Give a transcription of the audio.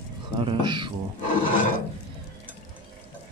Хорошо.